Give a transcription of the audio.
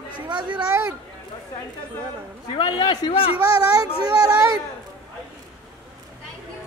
Shivaji right. Shiva या Shiva. Shiva right, Shiva right.